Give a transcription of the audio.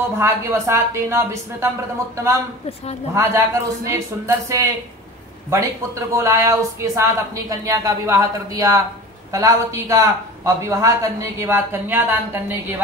भाग्यवशात् तेन विस्मृतम व्रतमुत्तमम। वहां जाकर उसने एक सुंदर से बड़े पुत्र को लाया, उसके साथ अपनी कन्या का विवाह कर दिया, कलावती का। और विवाह करने के बाद, कन्यादान करने के बाद।